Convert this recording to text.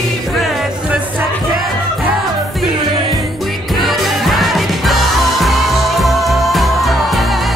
Breathless, I can't help feeling we could have had it all.